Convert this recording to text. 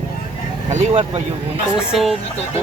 Kaliwat pa yung Pusom.